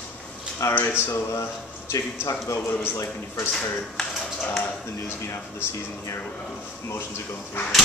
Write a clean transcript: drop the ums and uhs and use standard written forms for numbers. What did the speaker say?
All right, so Jake, you talk about what it was like when you first heard the news being out for the season here, what emotions are going through your head.